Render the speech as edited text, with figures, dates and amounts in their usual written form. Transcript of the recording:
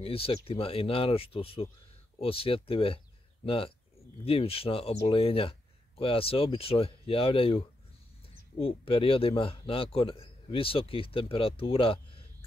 Insektima i naročito su osjetljive na gljivična obolenja koja se obično javljaju u periodima nakon visokih temperatura.